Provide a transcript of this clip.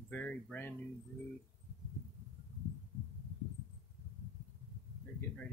Very brand new brood. They're getting ready.